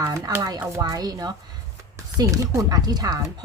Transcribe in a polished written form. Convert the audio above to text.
านอะไรเอาไว้เนาะ สิ่งที่คุณอธิษฐาน